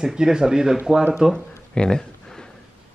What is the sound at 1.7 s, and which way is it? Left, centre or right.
Speech, left.